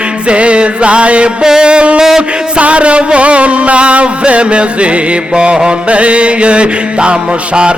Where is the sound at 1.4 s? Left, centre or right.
Right.